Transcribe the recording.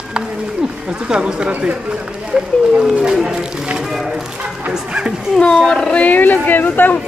Esto te va a gustar a ti. No, horrible, es que eso tan